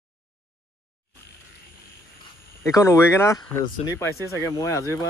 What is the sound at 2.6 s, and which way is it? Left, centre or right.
Speech, centre.